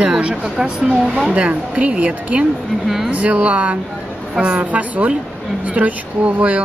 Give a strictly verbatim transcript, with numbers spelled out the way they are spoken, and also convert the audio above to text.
Да. Тоже как основа. Да, креветки. Угу. Взяла фасоль, фасоль угу. стручковую.